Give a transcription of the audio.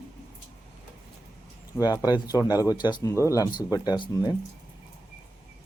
Vapour అయితే చూడండి ఎలాగొచ్చేస్తుందో, లెన్స్కి పట్టేస్తుంది.